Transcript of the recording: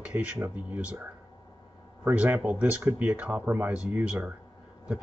Location of the user. For example, this could be a compromised user.